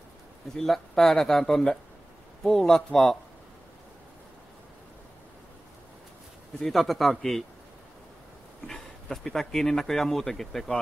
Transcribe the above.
Ja sillä tähdätään tonne puulatvaa. Ja siitä otetaan kiinni. Pitäisi pitää kiinni näköjään muutenkin, ettei.